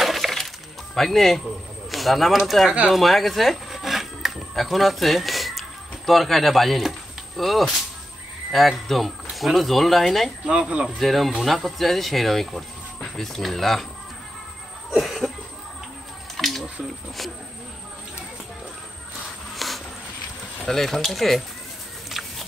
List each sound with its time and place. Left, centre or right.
0.0 s breaking: centre
0.9 s speech: centre
2.9 s a sound: centre
7.3 s speech: centre
10.4 s speech: centre
11.0 s speech: centre
14.9 s cough: centre
16.3 s a sound: centre
19.5 s a sound: centre
20.6 s speech: centre
22.1 s music: centre